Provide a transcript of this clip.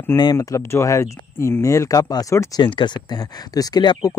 अपने मतलब जो है ईमेल का पासवर्ड चेंज कर सकते हैं। तो इसके लिए आपको